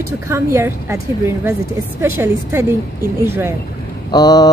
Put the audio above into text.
To come here at Hebrew University, especially studying in Israel?